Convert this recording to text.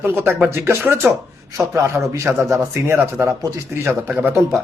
কত একবার জিজ্ঞাসা করেছো? 17, 18, 20 হাজার, যারা সিনিয়র আছে তারা 25-30 হাজার টাকা বেতন পায়।